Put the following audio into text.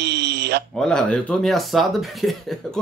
Olha, eu tô ameaçado porque.